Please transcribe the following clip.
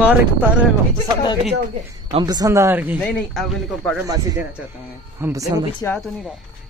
हम पसंद आ गए, हम पसंद आ गए। नहीं, अब इनको पाउडर मासी देना चाहता हूँ। हम पसंद पीछे आ तो नहीं रहा।